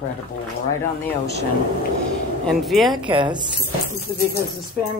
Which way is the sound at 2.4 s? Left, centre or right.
Centre.